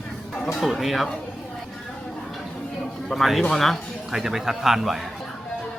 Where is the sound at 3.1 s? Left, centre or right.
Centre.